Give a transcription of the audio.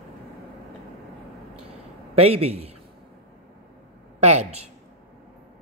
Baby. Bed.